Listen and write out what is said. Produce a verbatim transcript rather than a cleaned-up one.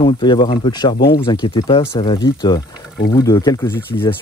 Il peut y avoir un peu de charbon, vous inquiétez pas, ça va vite au bout de quelques utilisations.